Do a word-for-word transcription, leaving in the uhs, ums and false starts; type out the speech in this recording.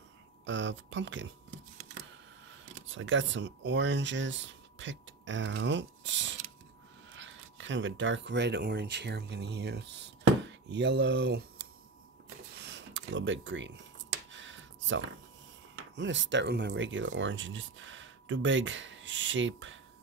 of pumpkin. So I got some oranges picked out. Kind of a dark red orange here I'm gonna use. Yellow, a little bit green. So I'm gonna start with my regular orange and just do a big shape.